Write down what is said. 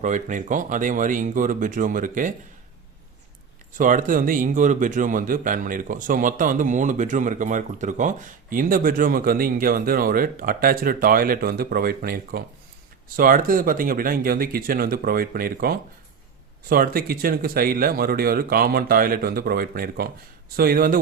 Provide பண்ணியிருக்கோம். அதே மாதிரி இங்கே ஒரு பெட்ரூம் இருக்குது. ஸோ அடுத்து வந்து இங்கே ஒரு பெட்ரூம் வந்து பிளான் பண்ணியிருக்கோம். ஸோ மொத்தம் வந்து 3 பெட்ரூம் இருக்க மாதிரி கொடுத்துருக்கோம். இந்த பெட்ரூமுக்கு வந்து இங்கே வந்து ஒரு அட்டாச்சு டாய்லெட் வந்து ப்ரொவைட் பண்ணியிருக்கோம். ஸோ அடுத்தது பார்த்திங்க அப்படின்னா இங்கே வந்து கிச்சன் வந்து ப்ரொவைட் பண்ணியிருக்கோம். ஸோ அடுத்து கிச்சனுக்கு சைடில் மறுபடியும் ஒரு காமன் டாய்லெட் வந்து ப்ரொவைட் பண்ணியிருக்கோம். ஸோ இது வந்து